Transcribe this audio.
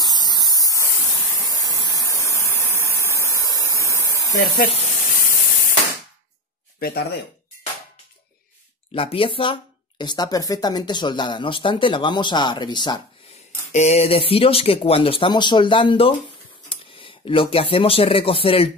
Perfecto. Petardeo. La pieza está perfectamente soldada, no obstante la vamos a revisar. Deciros que cuando estamos soldando, lo que hacemos es recocer el